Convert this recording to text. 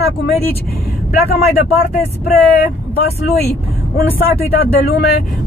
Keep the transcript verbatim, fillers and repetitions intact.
Cu medici pleacă mai departe spre Vaslui, un sat uitat de lume.